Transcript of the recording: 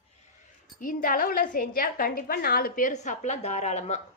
இந்த அளவில் செஞ்சால் கண்டிப்பாக 4 பேர் சாப்பிடலாம் தாராளமாக.